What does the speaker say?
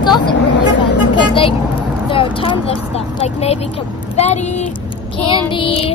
It's also really fun because they throw tons of stuff, like maybe confetti, candy.